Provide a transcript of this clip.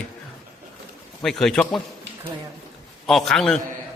ไม่เคยชกมั้ง เคยครับ ออกครั้งหนึ่ง